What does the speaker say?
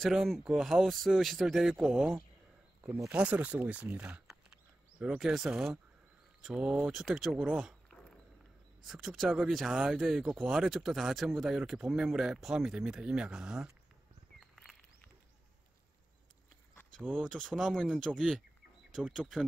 처럼 그 하우스 시설되어 있고 그 뭐 밭으로 쓰고 있습니다. 이렇게 해서 저 주택 쪽으로 석축 작업이 잘 되어 있고 그 아래쪽도 다 전부 다 이렇게 본매물에 포함이 됩니다. 임야가 저쪽 소나무 있는 쪽이 저쪽 편.